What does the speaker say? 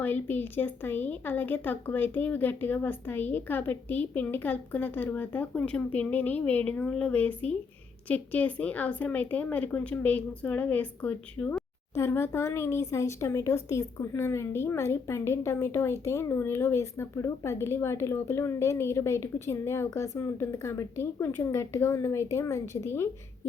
Oil పీల్చేస్తాయి. అలాగే తక్కువైతే ఇవి గట్టిగా వస్తాయి. కాబట్టి పిండి కలుపుకున్న తర్వాత కొంచెం పిండిని వేడి నూనెలో వేసి చెక్ చేసి అవసరమైతే మరి కొంచెం బేకింగ్ సోడా వేసుకోవచ్చు. తర్వాత నేను ఈ సైజ్ టమాటోస్ తీసుకుంటున్నానండి. మరి పండిన టమాటో అయితే నూనెలో వేసినప్పుడు పగిలి వాటి లోపల ఉండే నీరు బయటకు చిందే అవకాశం ఉంటుంది కాబట్టి కొంచెం గట్టిగా ఉన్నవైతే మంచిది.